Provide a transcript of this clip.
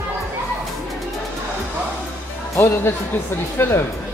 Oh, dat is natuurlijk voor die film.